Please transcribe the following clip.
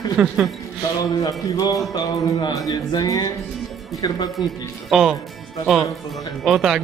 Talony na piwo, talony na jedzenie i herbatniki. O, Wystarczająco zachęta. O tak.